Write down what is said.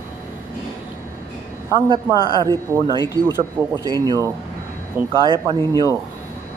Hanggat maaari po, nakikiusap po ko sa inyo, kung kaya pa ninyo.